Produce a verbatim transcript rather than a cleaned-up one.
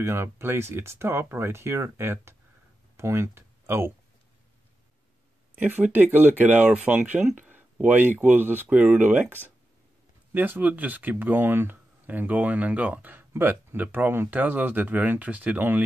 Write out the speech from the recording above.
We're gonna place its top right here at point O. If we take a look at our function, y equals the square root of x, this would just keep going and going and going. But the problem tells us that we are interested only